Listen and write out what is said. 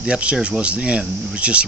The upstairs wasn't in, it was just